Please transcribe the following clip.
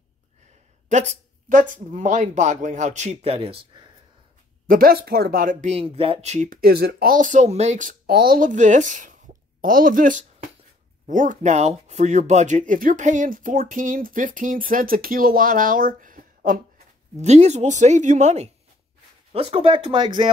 That's mind-boggling how cheap that is. The best part about it being that cheap is it also makes all of this work now for your budget. If you're paying 14, 15 cents a kilowatt hour, these will save you money. Let's go back to my example.